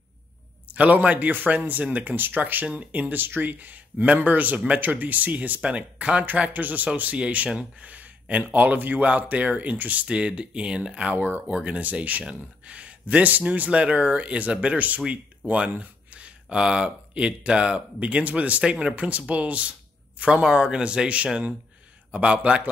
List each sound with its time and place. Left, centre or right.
0.7 s speech: right
5.7 s speech: right
7.2 s speech: right
7.8 s a sound: right
8.5 s speech: right
10.0 s speech: right
11.1 s speech: right
11.5 s speech: right
15.4 s speech: right
16.1 s speech: right
18.6 s speech: right
20.4 s speech: right